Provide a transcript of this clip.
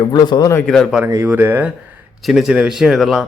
எவ்வளோ சோதனை வைக்கிறார் பாருங்க இவர். சின்ன சின்ன விஷயம் இதெல்லாம்.